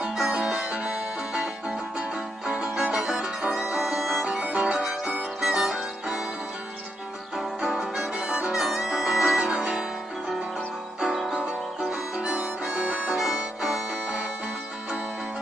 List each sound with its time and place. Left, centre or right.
0.1 s music: centre
4.5 s music: right
4.7 s music: centre
7.3 s music: centre
8.5 s music: centre
11.0 s music: centre
11.3 s harmonica: centre
13.2 s harmonica: centre